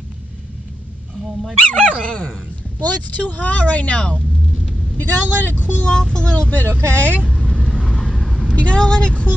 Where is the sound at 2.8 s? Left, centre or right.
Left.